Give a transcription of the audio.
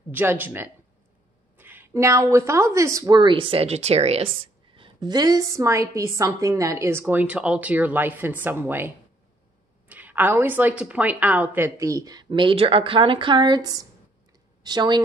Judgment. Now, with all this worry, Sagittarius, this might be something that is going to alter your life in some way. I always like to point out that the major arcana cards showing